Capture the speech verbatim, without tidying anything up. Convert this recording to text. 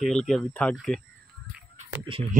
खेल के अभी थक के।